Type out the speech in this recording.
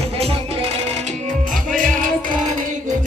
మంగళం. అభయహస్తానీకు.